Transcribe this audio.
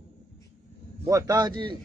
Boa tarde.